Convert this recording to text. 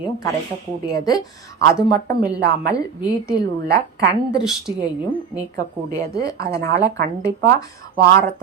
கரைக்கக்கூடியது. அது மட்டும் இல்லாமல் வீட்டில் உள்ள கண் திருஷ்டியையும் நீக்கக்கூடியது. அதனால் கண்டிப்பாக வாரத்தில்